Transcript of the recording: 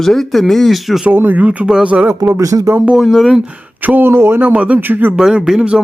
Özellikle neyi istiyorsa onu YouTube'a yazarak bulabilirsiniz. Ben bu oyunların çoğunu oynamadım çünkü benim